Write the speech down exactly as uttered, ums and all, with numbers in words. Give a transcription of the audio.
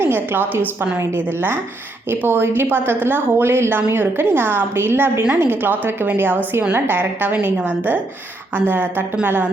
நீங்கள் cloth use பண்ண வேண்டியதில்லை. இப்போது இட்லி பாத்திரத்தில் ஹோலே இல்லாமையும் இருக்குது. நீங்கள் அப்படி இல்லை அப்படின்னா நீங்கள் கிளாத் வைக்க வேண்டிய அவசியம் இல்லை. டைரெக்டாகவே நீங்கள் வந்து அந்த தட்டு மேலே வந்து.